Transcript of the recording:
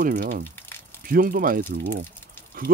버리면 비용도 많이 들고.